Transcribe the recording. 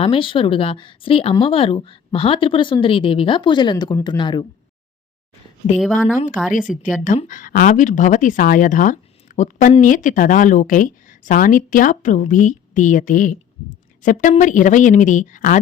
కామేశ్వరుడుగా, శ్రీ అమ్మవారు మహాత్రిపుర సుందరీదేవిగా పూజలందుకుంటున్నారు. దేవానాం కార్యసిద్ధ్యర్థం ఆవిర్భవతి సాయధా ఉత్పన్నేతి తదా loci సానిత్యా ప్రభుభిధీయతే. September 28.